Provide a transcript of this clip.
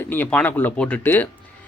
நீங்கள் பானைக்குள்ளே போட்டுட்டு.